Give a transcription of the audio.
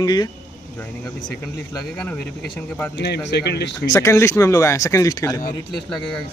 ये ज्वाइनिंग अभी second list लगेगा ना, वेरिफिकेशन के बाद। नहीं, second list. Second list में हम लोग आए हैं, सेकंड लिस्ट के लिए। मेरिट लिस्ट लगेगा।